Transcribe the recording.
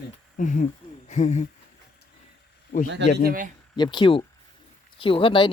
อุ้ย เหยียบ ใช่ไหม เหยียบคิ้ว คิ้วคันใด